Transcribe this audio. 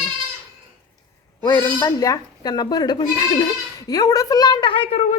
वैरण बांधल्या त्यांना, भरड पण टाकलं. एवढंच लांड आहे करू.